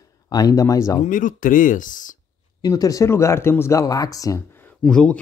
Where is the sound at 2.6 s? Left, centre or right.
Left.